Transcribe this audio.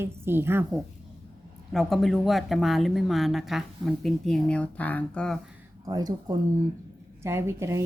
456 เราก็ไม่รู้ว่าจะมาหรือไม่มานะคะ มันเป็นเพียงแนวทางก็ขอให้ทุกคนใช้วิจารณ